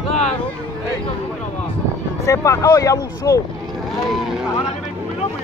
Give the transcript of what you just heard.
Claro, hizo su trabajo. Oye, abusó.